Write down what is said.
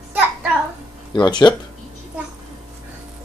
You want a chip? Yeah.